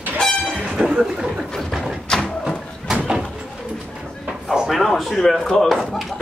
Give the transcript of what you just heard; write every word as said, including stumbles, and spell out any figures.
Oh man, I want to shoot it that close.